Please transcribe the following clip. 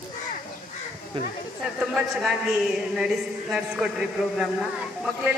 Sir, ತುಂಬ ಚೆನ್ನಾಗಿ ನಡೆಸ್ಕೊಟ್ರಿ ಪ್ರೋಗ್ರಾಮ್ನ. ಮಕ್ಕಳೆಲ್ಲ.